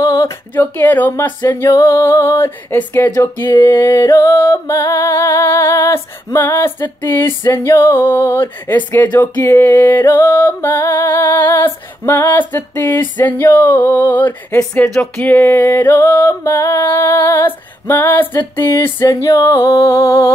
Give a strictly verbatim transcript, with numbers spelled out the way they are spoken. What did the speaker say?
Yo quiero más, Señor. Es que yo quiero más, más de ti, Señor. Es que yo quiero más, más de ti, Señor. Es que yo quiero más, más de ti, Señor.